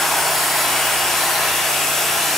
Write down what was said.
(no speech)